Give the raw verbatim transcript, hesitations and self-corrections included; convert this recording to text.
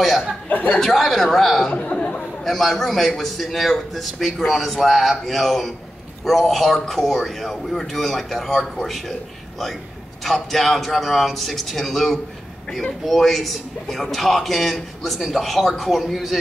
Yeah, we were driving around, and my roommate was sitting there with the speaker on his lap, you know, and we're all hardcore, you know. We were doing like that hardcore shit, like top down, driving around six ten loop, being boys, you know, talking, listening to hardcore music.